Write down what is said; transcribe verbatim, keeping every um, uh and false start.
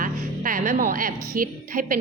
แต่แม่หมอแอบคิดให้เป็น